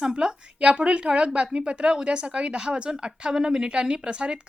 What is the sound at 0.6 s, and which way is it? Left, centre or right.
Speech, right.